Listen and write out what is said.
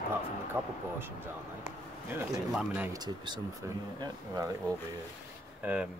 Apart from the copper portions, aren't they? Yeah, Is it laminated with something? Yeah, well, it will be.